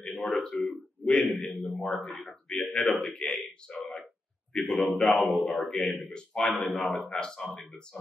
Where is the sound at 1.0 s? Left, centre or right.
Centre.